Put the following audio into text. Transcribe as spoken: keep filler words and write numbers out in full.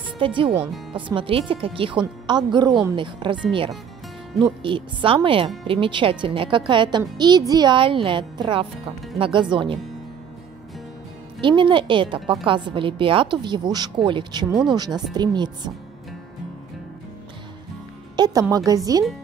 Стадион. Посмотрите, каких он огромных размеров. Ну и самое примечательное, какая там идеальная травка на газоне. Именно это показывали Беату в его школе, к чему нужно стремиться. Это магазин.